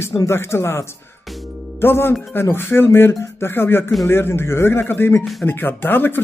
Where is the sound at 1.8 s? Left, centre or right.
Left.